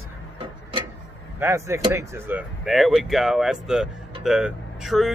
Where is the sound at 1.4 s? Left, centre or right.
Centre.